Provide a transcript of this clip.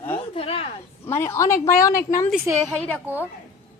মানে অনেক ভাই অনেক নাম দিছে, হাই রাখো।